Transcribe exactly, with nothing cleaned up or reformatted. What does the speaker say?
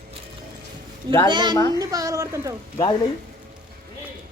గాజులేమా? అన్ని పగల పడుతుంటావు. గాజులు.